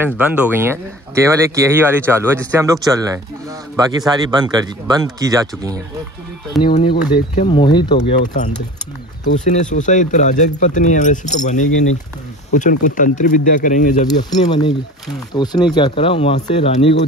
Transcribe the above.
बंद हो गई हैं, केवल एक यही वाली चालू है जिससे हम लोग चल रहे हैं, बाकी सारी बंद की जा चुकी हैं। उन्हीं को देख के मोहित हो गया वो तांत्रिक। तो उसने सोचा ये तो राजा की पत्नी है, वैसे तो बनेगी नहीं, कुछ उनको तंत्र विद्या करेंगे जब ये अपनी बनेगी। तो उसने क्या करा, वहाँ से रानी को।